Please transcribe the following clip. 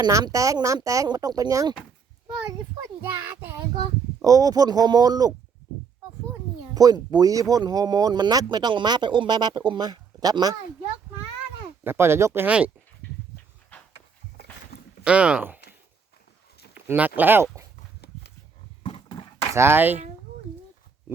หนามแตง หนามแตง บ่ต้องเป็นหยัง ป้อจะพ่นยาแตงก่อ โอ้ พ่นฮอร์โมนลูก พ่นหยัง พ่นปุ๋ย พ่นฮอร์โมน มันหนัก ไม่ต้องเอามา ไปอุ้มไป มา ไปอุ้มมา จับมา ป้อยกมานะ เดี๋ยวป้อจะยกไปให้ อ้าว หนักแล้ว ใส่